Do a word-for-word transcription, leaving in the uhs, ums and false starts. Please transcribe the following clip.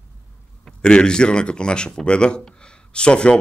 Реализирана като наша победа. София.